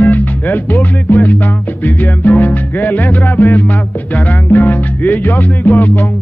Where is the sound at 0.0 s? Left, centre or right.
Left.